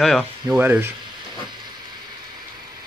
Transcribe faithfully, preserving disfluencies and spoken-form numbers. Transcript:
Jaja, jó erős.